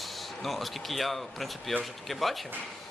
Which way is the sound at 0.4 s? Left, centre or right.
Centre.